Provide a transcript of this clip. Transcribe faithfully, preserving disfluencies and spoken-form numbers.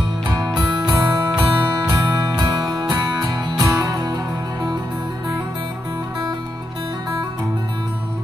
(no speech)